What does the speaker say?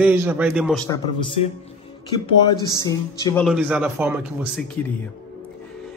Vai demonstrar para você que pode sim te valorizar da forma que você queria.